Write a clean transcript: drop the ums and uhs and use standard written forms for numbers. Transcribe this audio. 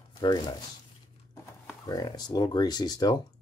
Very nice. Very nice. A little greasy still.